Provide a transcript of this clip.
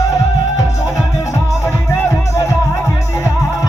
સોનાની સાંભળીને રૂપ લાગે દિયા.